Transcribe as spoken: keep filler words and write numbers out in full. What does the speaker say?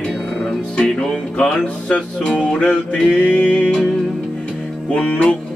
Kerran sinun kanssa suudeltiin, kun.